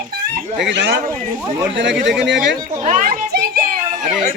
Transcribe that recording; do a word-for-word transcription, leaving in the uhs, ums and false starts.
দেখি দাঁড়া, মরছে নাকি দেখে নি আগে। আরে।